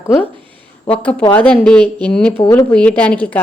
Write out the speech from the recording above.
ఒక్క పోదండి ఇన్ని పువ్వులు పూయటానికి.